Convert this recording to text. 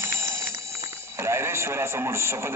रायरेश्वरासमोर शपथ.